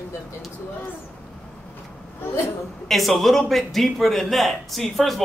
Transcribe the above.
Them into us. It's a little bit deeper than that. See, first of all,